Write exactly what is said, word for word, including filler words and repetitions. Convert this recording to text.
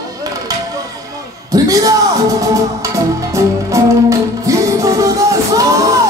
Primirea! Din unu de.